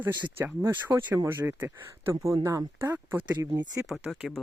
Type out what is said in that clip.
Життя. Ми ж хочемо жити, тому нам так потрібні ці потоки.